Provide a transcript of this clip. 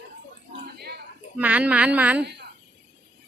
หมานหมานหมาน